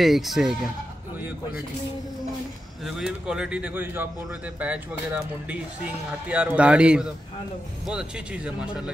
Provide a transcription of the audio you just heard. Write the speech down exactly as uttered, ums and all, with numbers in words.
एक से एक है। तो ये क्वालिटी देखो, ये भी क्वालिटी देखो, ये जो आप बोल रहे थे पैच वगैरह, मुंडी, सींग, हथियार वगैरह दाढ़ी। देखो, बहुत अच्छी चीज़ है माशाल्लाह।